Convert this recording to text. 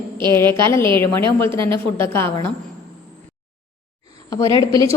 7:15 7 മണിയാകുമ്പോഴത്തേന് തന്നെ ഫുഡൊക്കെ ആവണം. അപ്പോൾ ഒരടുപ്പിൽ.